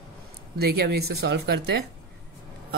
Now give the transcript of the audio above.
देखिए हम इसे सॉल्व करते हैं।